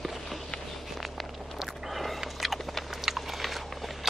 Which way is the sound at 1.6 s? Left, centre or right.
Centre.